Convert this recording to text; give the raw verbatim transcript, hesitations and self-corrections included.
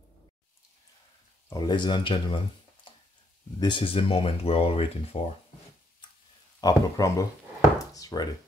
Now, ladies and gentlemen, this is the moment we're all waiting for. Apple crumble, it's ready.